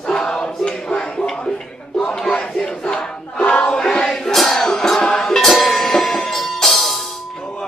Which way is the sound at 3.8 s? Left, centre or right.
Centre.